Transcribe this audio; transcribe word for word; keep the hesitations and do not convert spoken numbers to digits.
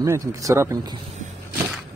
Мятинки, царапинки.